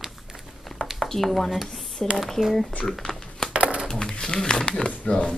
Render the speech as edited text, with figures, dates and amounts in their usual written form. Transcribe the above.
Do you want to sit up here? Sure. Well, sure, he gets down.